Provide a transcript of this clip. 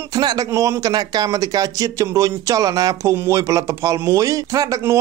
ថ្នាក់ដឹកនាំគណៈកម្មាធិការជាតិជំរុញចលនាភូមិមួយផលិតផលមួយ ថ្នាក់ដឹកនាំ។